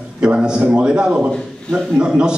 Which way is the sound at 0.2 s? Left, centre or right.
Centre.